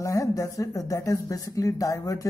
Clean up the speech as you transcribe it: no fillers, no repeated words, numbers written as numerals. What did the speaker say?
है, that is basically divergence.